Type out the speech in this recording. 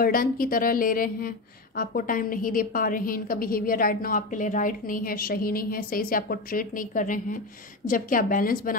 Burden की तरह ले रहे हैं, आपको टाइम नहीं दे पा रहे हैं। इनका behaviour right now आपके लिए राइट नहीं है, सही नहीं है, सही से आपको ट्रीट नहीं कर रहे हैं, जबकि आप बैलेंस बना।